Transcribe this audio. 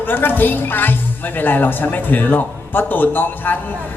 แล้วก็ทิ้งไป ไม่เป็นไรหรอกฉันไม่ถือหรอกเพราะตูดน้องฉัน